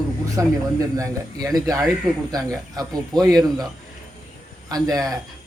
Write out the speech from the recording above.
குருசாமி வந்திருந்தாங்க. எனக்கு அழைப்பு கொடுத்தாங்க. அப்போது போயிருந்தோம். அந்த.